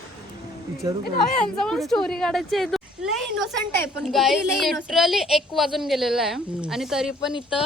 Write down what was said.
विचारू? यांचं पण स्टोरी काढायची आहे. लय इनोसंट आहे पण. गाईज, लिटरली 1 वाजून गेलेला आहे आणि तरी पण इथं.